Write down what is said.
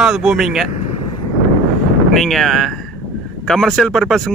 அது பூமிங்க. நீங்கள் கமர்ஷியல் பர்பஸும்.